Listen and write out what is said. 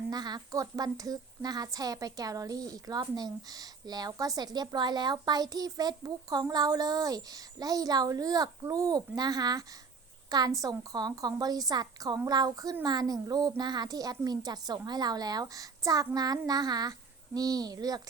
นะคะ กดบันทึกนะคะ แชร์ไปแกลเลอรี่อีกรอบหนึ่งแล้วก็เสร็จเรียบร้อยแล้วไปที่ Facebook ของเราเลยให้เราเลือกรูปนะคะ การส่งของของบริษัทของเราขึ้นมา1รูปนะคะ ที่แอดมินจัดส่งให้เราแล้ว จากนั้นนะคะ นี่เลือก